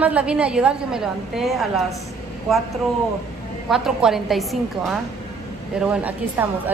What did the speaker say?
Más la vine a ayudar, yo me levanté a las 4:45, ¿ah? Pero bueno, aquí estamos.